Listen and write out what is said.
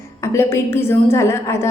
आपलं पीठ भिजवून झालं. आता.